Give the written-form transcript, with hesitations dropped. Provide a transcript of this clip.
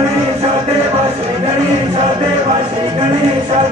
Ganesha Deva Shri Ganesha Deva Shri Ganesha.